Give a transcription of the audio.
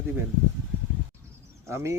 দিবেন। আমি।